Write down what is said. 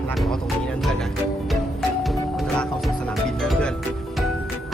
ลากล้อตรงนี้นะเพื่อนนะ ก็จะลากเข้าสู่สนามบินนะเพื่อน